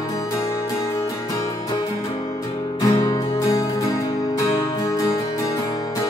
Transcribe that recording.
(no speech)